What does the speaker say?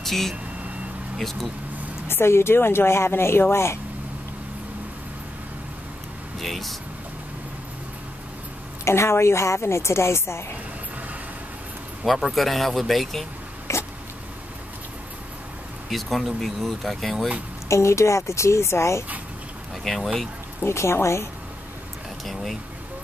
Cheese is good. So you do enjoy having it your way? Yes. And how are you having it today, sir? Whopper cut in half with bacon. It's going to be good. I can't wait. And you do have the cheese, right? I can't wait. You can't wait? I can't wait.